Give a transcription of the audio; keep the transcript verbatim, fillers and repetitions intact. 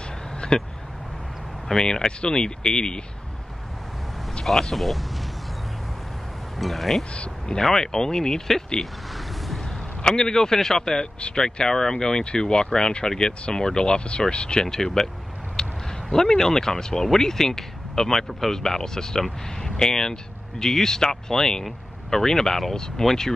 I mean, I still need eighty. It's possible. Nice. Now I only need fifty. I'm gonna go finish off that strike tower. I'm going to walk around, try to get some more Dilophosaurus Gen two, but let me know in the comments below, what do you think of my proposed battle system? And do you stop playing arena battles once you